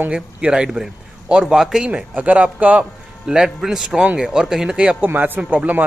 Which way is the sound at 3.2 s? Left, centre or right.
Centre.